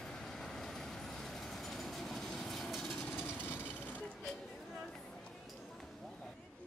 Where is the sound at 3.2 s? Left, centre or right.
Left.